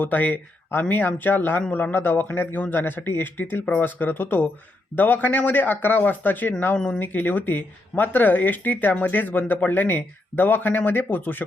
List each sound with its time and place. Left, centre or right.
0.0 s speech: left
7.0 s speech: left